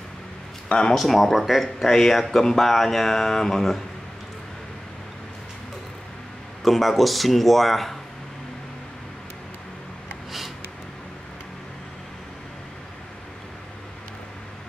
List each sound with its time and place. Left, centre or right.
0.7 s speech: left
0.9 s speech: centre
6.6 s speech: centre